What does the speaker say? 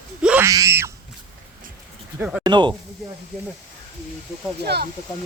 No. Jak idziemy do kawiarni, to tam.